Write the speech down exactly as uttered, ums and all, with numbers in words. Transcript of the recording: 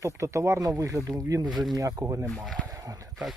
Тобто товарного вигляду він вже ніякого не мав. От, так.